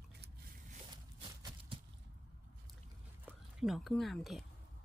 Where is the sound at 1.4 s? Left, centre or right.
Right.